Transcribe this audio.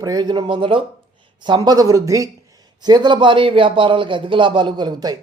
ప్రయోజనం పొందడం, సంపద వృద్ధి, శీతల పానీయ వ్యాపారాలకు అధిక లాభాలు కలుగుతాయి.